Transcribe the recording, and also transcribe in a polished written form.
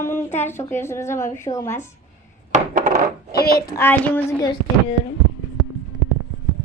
Bunu ters okuyorsunuz ama bir şey olmaz. Evet, ağacımızı gösteriyorum.